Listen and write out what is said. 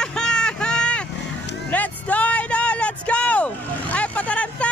Let's go, idol! Let's go! Ay, pataranta!